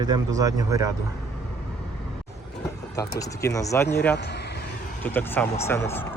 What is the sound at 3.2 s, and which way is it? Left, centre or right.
Speech, centre.